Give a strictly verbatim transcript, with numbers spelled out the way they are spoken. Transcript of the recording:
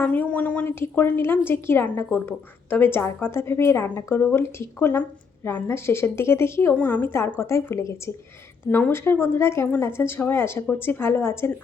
আমিও মনে মনে ঠিক করে নিলাম যে কি রান্না করব। তবে যার কথা ভেবে রান্না করবো বলে ঠিক করলাম, রান্নার শেষের দিকে দেখি ওমা, আমি তার কথাই ভুলে গেছি। নমস্কার বন্ধুরা, কেমন আছেন সবাই? আশা করছি ভালো আছেন।